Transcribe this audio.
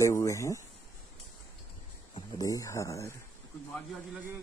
हुए हैं। अरे यार।